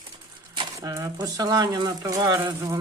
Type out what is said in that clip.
Посилання на товари.